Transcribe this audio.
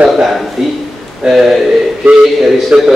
Eclatanti che rispetto